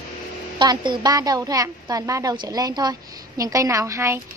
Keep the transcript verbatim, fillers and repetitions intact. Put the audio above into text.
Toàn từ ba đầu thôi ạ, toàn ba đầu trở lên thôi. Những cây nào hay.